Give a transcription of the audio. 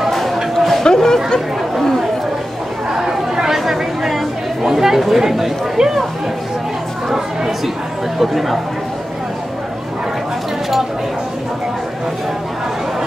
How's everything? Wonderful. Knife? Yeah. Let's see. Open your mouth. Okay.